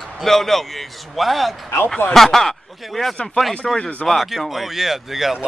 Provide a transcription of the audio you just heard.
No, no. Zwack. Alpine. Okay, we have some funny stories with Zwack, don't we? Oh yeah, they got.